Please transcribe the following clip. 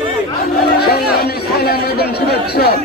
সংগ্রামী সালাম এবং শুভেচ্ছা।